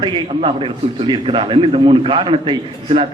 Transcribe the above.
அல்லாஹ்வுடைய ரசூல் சொல்லியிருக்கிறார். இந்த மூணு காரணத்தை இஸ்லாத்தில்.